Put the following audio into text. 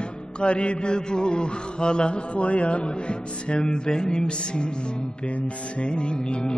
Garibi bu hala koyan sen benimsin, ben seninim.